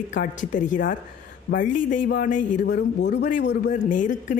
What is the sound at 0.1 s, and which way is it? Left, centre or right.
Speech, left.